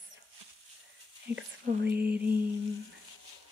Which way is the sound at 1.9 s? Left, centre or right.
Centre.